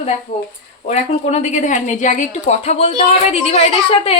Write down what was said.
দেখো ওর এখন কোনো দিকে ধ্যান নেই যে আগে একটু কথা বলতে হবে দিদিভাইদের সাথে।